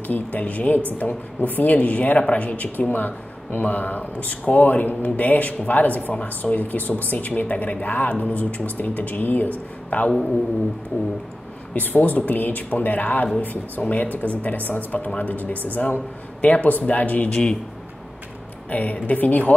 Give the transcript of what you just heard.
Aqui inteligentes. Então, no fim, ele gera para a gente aqui um score, um dash com várias informações aqui sobre o sentimento agregado nos últimos 30 dias, tá? O esforço do cliente ponderado, enfim, são métricas interessantes para tomada de decisão. Tem a possibilidade de definir